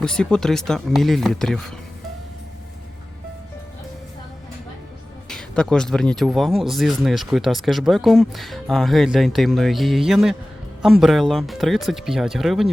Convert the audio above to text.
Усі по 300 мл. Також зверніть увагу, зі знижкою та з кешбеком гель для інтимної гігієни Амбрела 35 гривень.